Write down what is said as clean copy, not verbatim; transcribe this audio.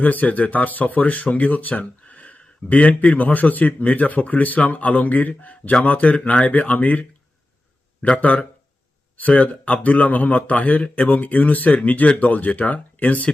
হয়েছে যে তার সফরের সঙ্গী হচ্ছেন বিএনপির মহাসচিব মির্জা ফখরুল ইসলাম আলমগীর, জামাতের নায়েবে আমির ডাক্তার সৈয়দ আবদুল্লাহ মোহাম্মদ তাহের এবং ইউনূসের নিজের দল যেটা এনসিপি।